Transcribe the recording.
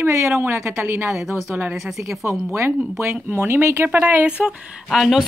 Y me dieron una Catalina de $2, así que fue un buen, buen money maker para eso. No.